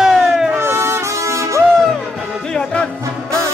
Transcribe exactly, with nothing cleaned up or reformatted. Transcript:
Atrás, atrás.